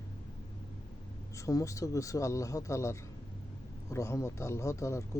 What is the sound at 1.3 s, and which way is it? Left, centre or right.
Speech, centre.